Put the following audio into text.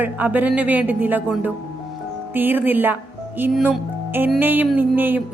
അപരനു വേണ്ടി നിലകൊണ്ടു. തീർന്നില്ല, ഇന്നും എന്നെയും നിന്നെയും.